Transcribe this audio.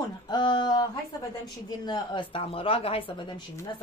Bun, hai să vedem și din ăsta, mă roagă, hai să vedem și din ăsta.